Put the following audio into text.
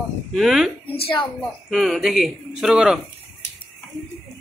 ইনশাআল্লাহ। দেখি শুরু করো।